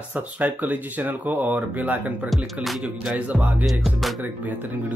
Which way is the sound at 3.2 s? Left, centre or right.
Right.